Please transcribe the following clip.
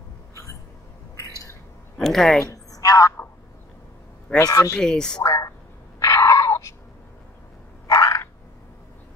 Okay. Rest in peace.